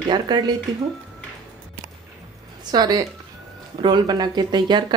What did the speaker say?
तैयार कर लेती हूँ। सारे रोल बना के तैयार कर।